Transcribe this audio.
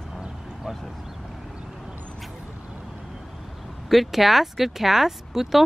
Watch this. Good cast, good cast, Puto.